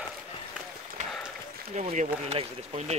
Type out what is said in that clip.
You don't want to get wobbly legs at this point, do